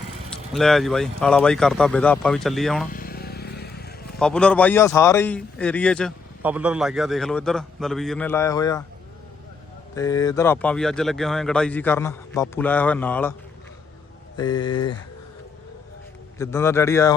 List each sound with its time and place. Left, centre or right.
0.3 s a man's voice: centre
2.9 s vehicle: left
4.2 s a man's voice: centre
9.9 s a man's voice: centre
14.3 s speech: centre
16.4 s speech: centre